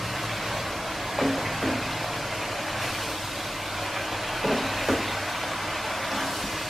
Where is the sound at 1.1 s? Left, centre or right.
Centre.